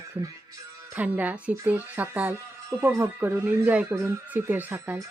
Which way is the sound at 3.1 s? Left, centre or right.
Right.